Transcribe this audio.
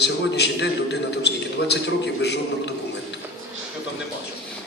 Сьогоднішній день людина там скільки, 20 років без жодного документу. Що там нема?